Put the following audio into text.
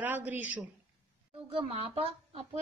Grișul. Adăugăm apa, apoi